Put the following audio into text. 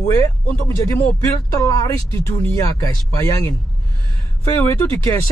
untuk menjadi mobil terlaris di dunia guys. Bayangin, VW itu digeser.